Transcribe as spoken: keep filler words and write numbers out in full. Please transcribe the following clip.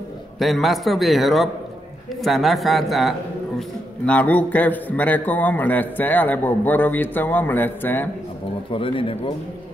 Ten masový hrob sa nachádza na lúke v Smrekovom lese alebo v Borovicovom lese. A bol otvorený, nebol?